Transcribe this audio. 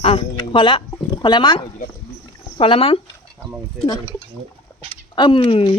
อ่ะ พอแล้ว พอแล้วมั้ง พอแล้วมั้ง นะ